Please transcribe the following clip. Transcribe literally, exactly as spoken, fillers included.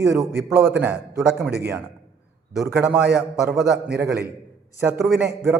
പുതിയൊരു വിപ്ലവത്തിന് തുടക്കമിടുകയാണ്. ദുർഘടമായ പർവ്വത നിരകളിൽ ശത്രുവിനെ വിറ.